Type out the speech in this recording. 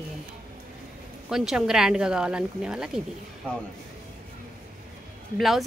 కొంచెం గ్రాండ్గా కావాలనుకునే వాళ్ళకి ఇది. అవునండి. బ్లౌజ్.